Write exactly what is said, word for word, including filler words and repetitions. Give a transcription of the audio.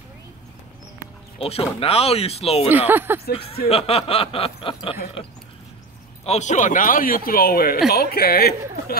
Oh, sure. Now you slow it up. Six two. Oh, sure. Now you throw it. Okay.